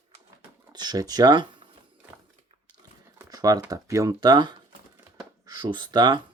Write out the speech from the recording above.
Trzecia, czwarta, piąta, szósta.